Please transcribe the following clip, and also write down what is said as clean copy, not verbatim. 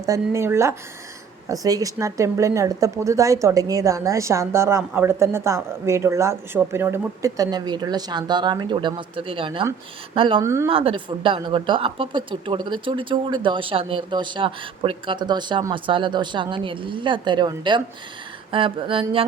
തന്നെയുള്ള ശ്രീകൃഷ്ണ ടെമ്പിളിനടുത്ത് പുതുതായി തുടങ്ങിയതാണ് ശാന്താറാം. അവിടെ തന്നെ വീടുള്ള ഷോപ്പിനോട് മുട്ടി തന്നെ വീടുള്ള ശാന്താറാമിന്റെ ഉടമസ്ഥതയിലാണ്. നല്ല ഒന്നാം തരം ഫുഡാണ് കേട്ടോ. അപ്പപ്പോൾ ചുട്ട് കൊടുക്കുന്നത് ചൂട് ചൂട് ദോശ, നീർദോശ, പുളിക്കാത്ത ദോശ, മസാല ദോശ, അങ്ങനെ എല്ലാ തരമുണ്ട്.